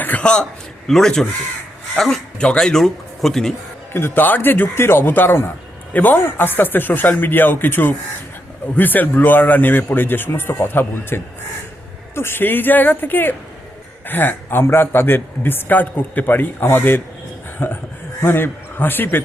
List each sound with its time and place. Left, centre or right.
0.0 s a sound: left
0.9 s speech: centre
2.4 s speech: centre
3.9 s a man's voice: left